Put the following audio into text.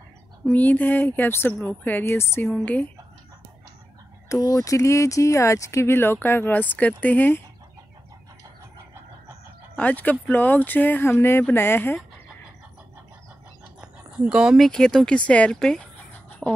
उम्मीद है कि आप सब लोग खैरियत से होंगे। तो चलिए जी, आज के व्लॉग का आगाज़ करते हैं। आज का व्लॉग जो है हमने बनाया है गांव में खेतों की सैर पे।